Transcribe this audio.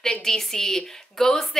that DC goes